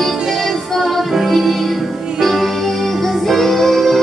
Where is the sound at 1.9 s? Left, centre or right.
Centre.